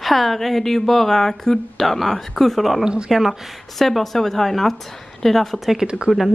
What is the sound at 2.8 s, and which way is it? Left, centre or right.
Speech, right.